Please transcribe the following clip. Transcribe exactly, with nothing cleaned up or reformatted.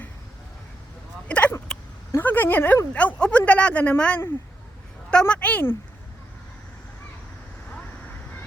Ito, ay, nakaganyan. Ay, upong dalaga naman. Tomakin.